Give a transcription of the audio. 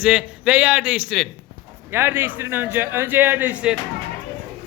Ve yer değiştirin. Yer değiştirin önce. Önce yer değiştir.